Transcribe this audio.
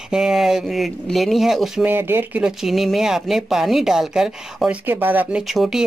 लेनी है, उसमें 1.5 किलो चीनी में आपने पानी डालकर और इसके बाद आपने छोटी